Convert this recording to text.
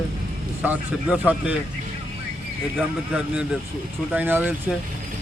7 સભ્યો સાથે એ ગ્રામ પંચાયતની અંદર ચૂંટાઈને આવેલ છે.